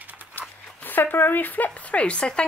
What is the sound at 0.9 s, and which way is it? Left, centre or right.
Speech, left.